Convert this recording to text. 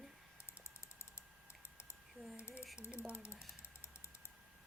Şöyle şimdi barbar.